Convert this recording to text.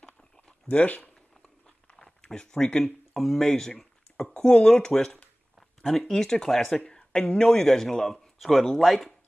This is freaking amazing. A cool little twist on an Easter classic I know you guys are gonna love. So go ahead and like,